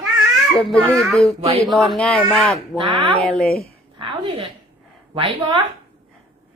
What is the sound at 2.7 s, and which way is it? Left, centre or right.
Speech, centre.